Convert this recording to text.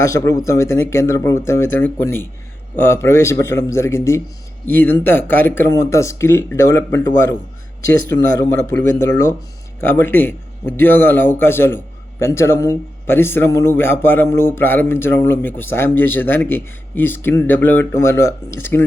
రాష్ట్ర ప్రభుత్వం అయితేనే, కేంద్ర ప్రభుత్వం అయితేనే కొన్ని ప్రవేశపెట్టడం జరిగింది. ఇదంతా కార్యక్రమం అంతా స్కిల్ డెవలప్మెంట్ వారు చేస్తున్నారు మన పులివెందులలో. కాబట్టి ఉద్యోగాల అవకాశాలు పెంచడము, పరిశ్రమలు, వ్యాపారములు ప్రారంభించడంలో మీకు సాయం చేసేదానికి ఈ స్కిల్ డెవలప్మెంట్.